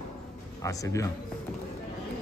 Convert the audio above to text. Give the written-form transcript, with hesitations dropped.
Ah, c'est bien.